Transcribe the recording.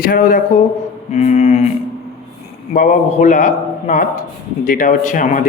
এছাড়াও দেখো বাবা ভোলানাথ, যেটা হচ্ছে আমাদের।